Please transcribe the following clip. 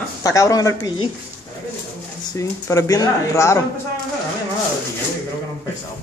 Está cabrón el RPG. Sí, pero es bien raro. Yo creo que no ha empezado.